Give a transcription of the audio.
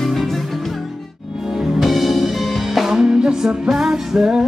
I'm just a bachelor.